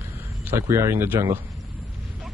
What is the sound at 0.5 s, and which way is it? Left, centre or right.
Speech, right.